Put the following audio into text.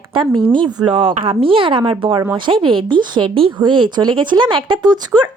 একটা mini vlog. আমি আর আমার বরমশাই রেডি সেডি হয়ে চলে গেছিলাম একটা পুচকুর।